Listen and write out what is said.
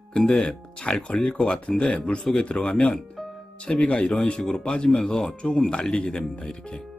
근데 잘 걸릴 것 같은데 물속에 들어가면 채비가 이런 식으로 빠지면서 조금 날리게 됩니다. 이렇게.